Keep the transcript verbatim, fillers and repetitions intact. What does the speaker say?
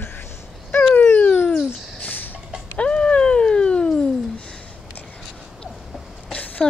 Mm. Oh.